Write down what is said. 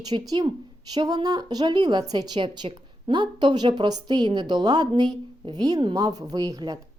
У тім, що вона жаліла цей чепчик, надто вже простий і недоладний він мав вигляд.